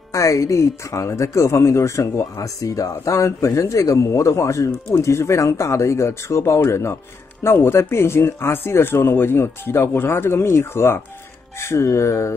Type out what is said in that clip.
艾丽塔呢，在各方面都是胜过 RC 的啊。当然，本身这个模的话是问题是非常大的一个车包人呢。那我在变形 RC 的时候呢，我已经有提到过，说它这个密合啊是。